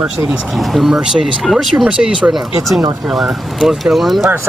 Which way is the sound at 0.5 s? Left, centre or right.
Centre.